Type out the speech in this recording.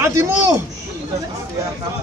عدموه.